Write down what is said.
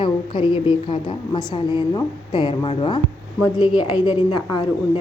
ನಾವು ಕರಿಗೆ ಬೇಕಾದ ಮಸಾಲೆಯನ್ನು ತಯಾರು ಮಾಡುವ. ಮೊದಲಿಗೆ 5ರಿಂದ 6 ಉಂಡೆ.